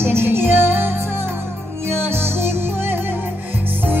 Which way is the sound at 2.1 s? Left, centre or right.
Right.